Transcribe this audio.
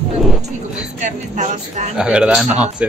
Mucho y como es carne está bastante. La verdad no se